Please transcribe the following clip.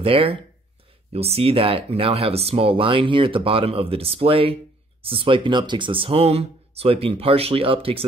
There, you'll see that we now have a small line here at the bottom of the display. So swiping up takes us home, swiping partially up takes